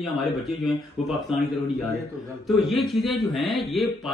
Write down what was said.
हमारे बच्चे जो हैं वो पाकिस्तान की तरफ नहीं जा रहे। तो ये चीज़ें जो हैं ये।